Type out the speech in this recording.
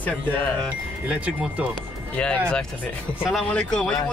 Except the electric motor. Yeah, exactly. Assalamualaikum. Are you